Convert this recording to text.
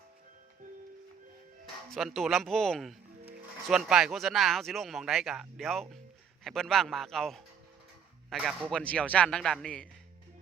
ส่วนตู้ลำโพง ส่วนป้ายโฆษณาเฮาสิลงหม่องใดกะเดี๋ยวให้เพิ่นว่างหมากเอา นะครับผู้เพิ่นเชี่ยวชาญทางด้านนี้